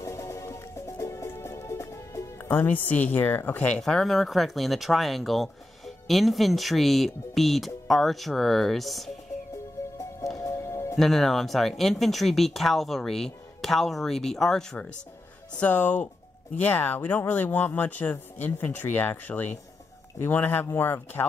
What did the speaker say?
Let me see here. Okay, if I remember correctly, in the triangle, infantry beat archers. No, I'm sorry. Infantry beat cavalry. Cavalry beat archers. So, yeah, we don't really want much of infantry, actually. We want to have more of